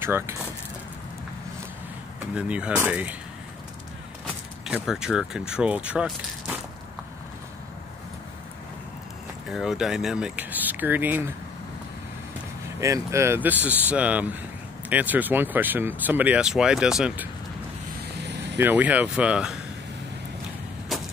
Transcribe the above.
Truck. And then you have a temperature control truck, aerodynamic skirting. And this is answers one question. Somebody asked, why doesn't, you know, we have